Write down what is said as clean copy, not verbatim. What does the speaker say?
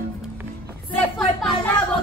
Se fue pa' la.